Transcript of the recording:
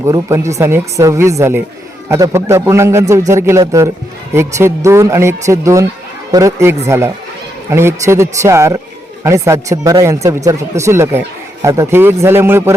करू. 25 आणि 1 26 झाले. आता फक्त अपूर्णांकांचा विचार केला तर 1/2 आणि 1/2 परत 1 झाला आणि 1/4 आणि 7/12 यांचा विचार फक्त शिल्लक आहे. आता ते 1 झाल्यामुळे परत.